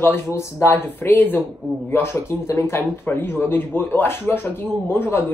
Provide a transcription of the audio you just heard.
Jogadas de velocidade do Fraser, o Joshua King também cai muito por ali, jogador de boa. Eu acho o Joshua King um bom jogador.